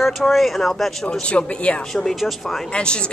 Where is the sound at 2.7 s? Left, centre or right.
Centre.